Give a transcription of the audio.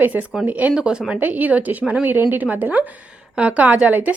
వేసేసుకోండి. ఎందుకోసం అంటే ఇది వచ్చేసి మనం ఈ రెండింటి మధ్యలో కాజాలు అయితే